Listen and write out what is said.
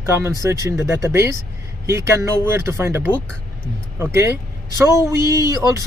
Come and search in the database. He can know where to find a book. Okay. So we also.